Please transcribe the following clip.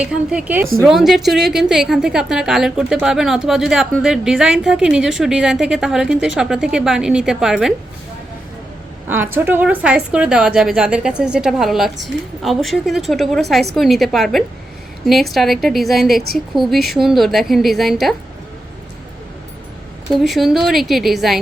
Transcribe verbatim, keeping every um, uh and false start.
এখান থেকে ব্রোঞ্জের চুড়িও কিন্তু এখান থেকে আপনারা কালেক্ট করতে পারবেন, অথবা যদি আপনাদের ডিজাইন থাকে, নিজস্ব ডিজাইন থেকে, তাহলে কিন্তু এই শপটা থেকে বানিয়ে নিতে পারবেন। আর ছোট বড় সাইজ করে দেওয়া যাবে, যাদের কাছে যেটা ভালো লাগছে অবশ্যই কিন্তু ছোট বড় সাইজ করে নিতে পারবেন। নেক্সট আরেকটা ডিজাইন দেখছি, খুবই সুন্দর। দেখেন ডিজাইনটা, খুবই সুন্দর একটি ডিজাইন।